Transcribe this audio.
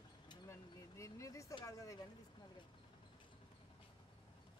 నిన్ను తీస్తే కాదు కదా, ఇవన్నీ తీసుకున్నది కదా.